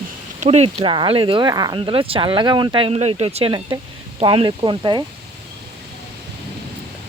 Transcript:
ఇప్పుడు ఇటు రాలేదు. అందులో చల్లగా ఉన్న టైంలో ఇటు వచ్చానంటే పాములు ఎక్కువ ఉంటాయి.